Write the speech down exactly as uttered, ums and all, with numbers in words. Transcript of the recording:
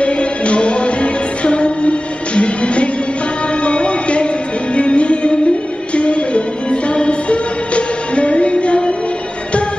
我的心，唔明白我繼續情願熱戀，這個容易受傷的女人。